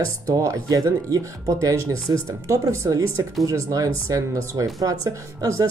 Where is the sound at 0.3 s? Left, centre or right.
Right.